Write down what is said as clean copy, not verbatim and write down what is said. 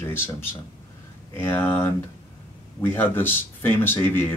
J. Simpson. And we had this famous aviator.